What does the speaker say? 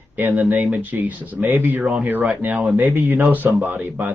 In the name of Jesus. Maybe you're on here right now, and maybe you know somebody by